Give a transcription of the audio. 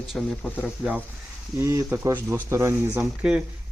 Не потрапляв. І також двосторонні замки.